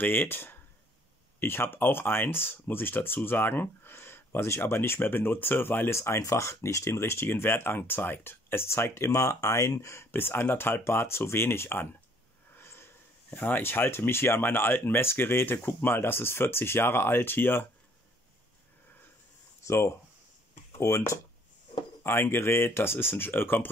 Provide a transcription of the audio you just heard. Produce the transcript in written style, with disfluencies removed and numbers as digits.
Gerät. Ich habe auch eins, muss ich dazu sagen, was ich aber nicht mehr benutze, weil es einfach nicht den richtigen Wert anzeigt. Es zeigt immer 1 bis 1,5 Bar zu wenig an. Ja, ich halte mich hier an meine alten Messgeräte. Guck mal, das ist 40 Jahre alt hier. So, und ein Gerät, das ist ein